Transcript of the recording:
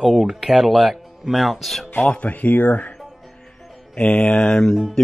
Old Cadillac mounts off of here and do